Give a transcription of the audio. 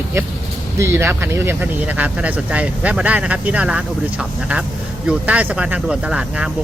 FD นะครับคันนี้เพียงเท่านี้นะครับ ถ้าใครสนใจแวะมาได้นะครับที่หน้าร้านโอบิช็อปนะครับ อยู่ใต้สะพานทางด่วนตลาดงามวง